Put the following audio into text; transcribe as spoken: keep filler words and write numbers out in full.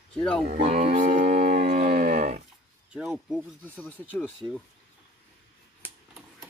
Tirar um pouco aqui pra você. Tirar um pouco, você, você tira o seu.